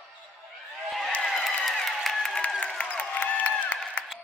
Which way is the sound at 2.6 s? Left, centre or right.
Left.